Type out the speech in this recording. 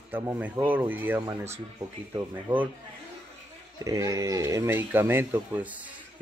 Estamos mejor, hoy día amaneció un poquito mejor. El medicamento, pues,